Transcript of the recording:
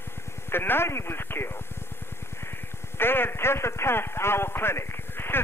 The night he was killed, they had just attacked our clinic.